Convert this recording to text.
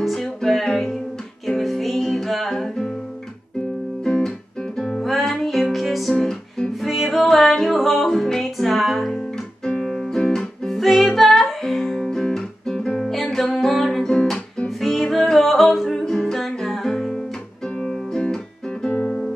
To bear. You give me fever when you kiss me, fever when you hold me tight, fever in the morning, fever all through the night.